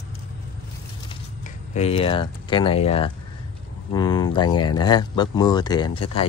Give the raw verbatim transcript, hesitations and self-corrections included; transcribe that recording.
Thì cây này vài ngày nữa ha, bớt mưa thì em sẽ thay.